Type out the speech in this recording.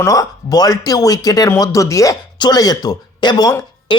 বলটি উইকেটের মধ্য দিয়ে চলে যেত এবং।